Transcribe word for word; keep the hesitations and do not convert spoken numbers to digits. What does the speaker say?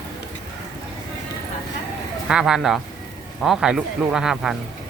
ห้าพันเหรอ อ๋อ ขายลูกลูกละห้าพัน